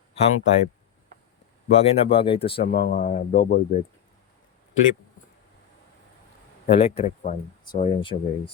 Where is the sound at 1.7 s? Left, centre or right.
Left.